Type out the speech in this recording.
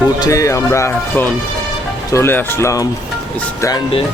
উঠে আমরা এখন চলে আসলাম স্ট্যান্ডে।